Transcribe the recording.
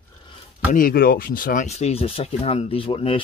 Many good auction sites, these are second hand, these are what nursery.